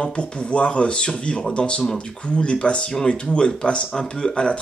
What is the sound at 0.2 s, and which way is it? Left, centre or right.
Speech, left.